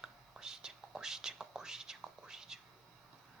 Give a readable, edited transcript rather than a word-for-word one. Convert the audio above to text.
Guziczek, guziczek, guziczek, guziczek.